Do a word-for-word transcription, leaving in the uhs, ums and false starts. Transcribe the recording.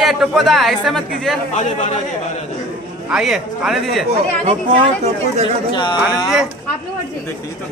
टोपोदा ऐसे मत कीजिए, आइए आने दीजिए, आने दीजिए। आप लोग हट जाइए।